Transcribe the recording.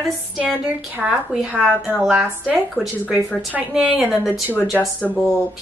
The standard cap, we have an elastic, which is great for tightening, and then the two adjustable